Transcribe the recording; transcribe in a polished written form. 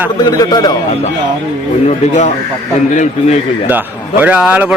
ഇതാ ഒരാൾ.